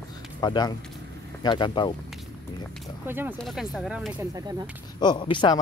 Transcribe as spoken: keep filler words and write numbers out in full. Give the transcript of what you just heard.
Padang nggak akan tahu. Gitu. Kau jangan masuk ke Instagram, like Instagram. Oh, bisa.